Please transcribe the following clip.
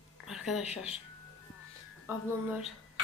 Arkadaşlar, ablamlar.